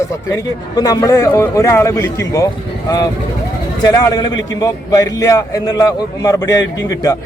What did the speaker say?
എനിക്ക് ഇപ്പൊ നമ്മള് ഒരാളെ വിളിക്കുമ്പോ ചില ആളുകളെ വിളിക്കുമ്പോൾ വരില്ല എന്നുള്ള മറുപടി ആയിരിക്കും കിട്ടുക.